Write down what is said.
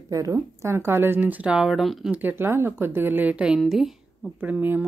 చెప్పారు. తను కాలేజ్ నుంచి రావడం ఇంకెట్లా కొద్దిగా లేట్ అయింది. ఇప్పుడు మేము.